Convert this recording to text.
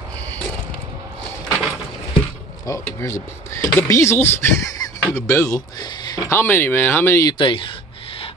Oh, here's the bezels. The bezel. How many, man? How many you think?